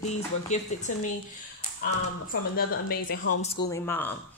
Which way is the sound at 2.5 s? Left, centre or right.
Left.